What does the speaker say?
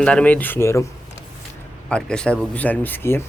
Göndermeyi düşünüyorum. Arkadaşlar bu güzel miskiyi.